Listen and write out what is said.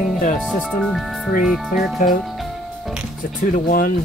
System 3 clear coat. It's a 2-to-1.